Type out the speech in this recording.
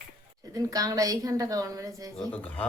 সেদিন কাংড়া এইখানটা কামড় মেরেছে। তো ঘা।